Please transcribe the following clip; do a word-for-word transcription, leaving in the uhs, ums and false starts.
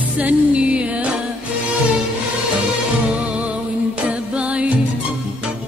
ثانية آه وانت بعيد.